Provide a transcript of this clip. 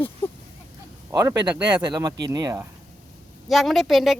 อ๋อนั่นเป็นดักแด้เสร็จแล้วมากินนี่เหรอ ยังไม่ได้เป็น